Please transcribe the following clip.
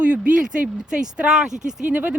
Біль, цей страх, якийсь такий невидимий.